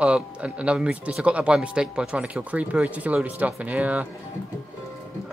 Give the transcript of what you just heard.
Another music disc. I got that by mistake by trying to kill creepers. Just a load of stuff in here.